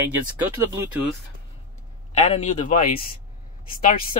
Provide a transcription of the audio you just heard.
And just go to the Bluetooth, add a new device, start.